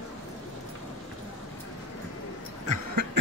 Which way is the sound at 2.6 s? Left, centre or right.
Right.